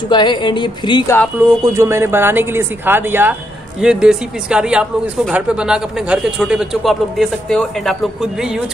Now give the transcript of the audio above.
चुका है। एंड ये फ्री का आप लोगों को जो मैंने बनाने के लिए सिखा दिया, ये देसी पिचकारी आप लोग इसको घर पे बना के अपने घर के छोटे बच्चों को आप लोग दे सकते हो एंड आप लोग खुद भी यूज।